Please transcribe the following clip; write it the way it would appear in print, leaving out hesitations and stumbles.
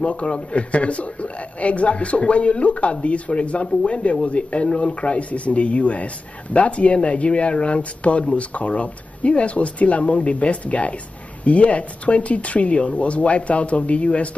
More corrupt. So exactly. So when you look at this, for example, when there was the Enron crisis in the US, that year Nigeria ranked third most corrupt. US was still among the best guys. Yet 20 trillion was wiped out of the US.